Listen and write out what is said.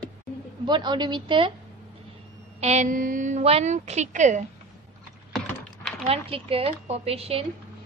Bone audiometer and one clicker. One clicker for patient.